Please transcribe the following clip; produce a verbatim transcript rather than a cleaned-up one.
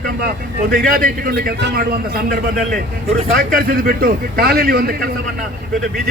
ಎಂಬ ಒಂದು ಇರಾದೆ ಇಟ್ಟುಕೊಂಡು ಕೆಲಸ ಮಾಡುವಂತ ಸಂದರ್ಭದಲ್ಲಿ ಇವರು ಸಹಕರಿಸಿದ ಬಿಟ್ಟು ಕಾಲಲ್ಲಿ ಒಂದು ಕೆಲಸವನ್ನ ಇವತ್ತು ಬಿಜೆಪಿ.